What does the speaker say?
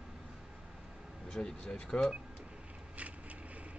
Déjà, il y a des AFK.